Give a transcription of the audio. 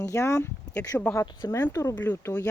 Я, якщо багато цементу роблю, то я.